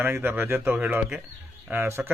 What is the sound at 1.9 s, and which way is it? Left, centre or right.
Speech, right.